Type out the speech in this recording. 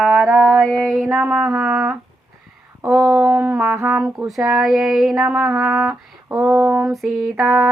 తారాయై నమః. ఓం మహాంకుశాయై నమః. ఓం సీతా.